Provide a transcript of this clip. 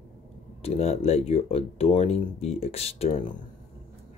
Do not let your adorning be external.